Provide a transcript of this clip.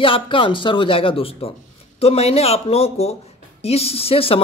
ये आपका आंसर हो जाएगा दोस्तों। तो मैंने आप लोगों को इससे।